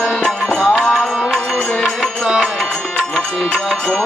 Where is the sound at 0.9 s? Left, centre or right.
Centre.